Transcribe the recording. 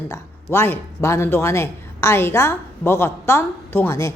While 뭐 하는 동안에, 아이가 먹었던 동안에.